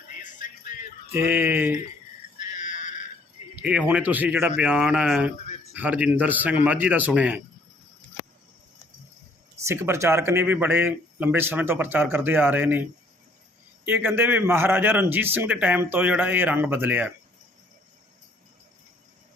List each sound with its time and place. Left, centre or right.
1.1 s speech: centre
2.4 s a sound: left
3.5 s speech: centre
9.6 s speech: centre
13.8 s speech: centre